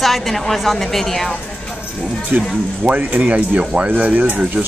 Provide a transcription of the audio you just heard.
Side than it was on the video. Any idea why that is, or just